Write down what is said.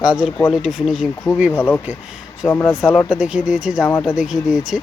কাজের quality finishing খুবই ভালো। ওকে, সো আমরা সালোয়ারটা দেখিয়ে দিয়েছি, জামাটা দেখিয়ে দিয়েছি।